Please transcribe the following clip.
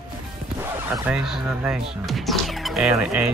Attention, attention. Area.